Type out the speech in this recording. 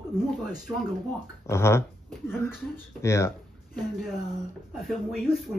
More of a stronger walk. Uh-huh. Does that make sense? Yeah. And I feel more youthful.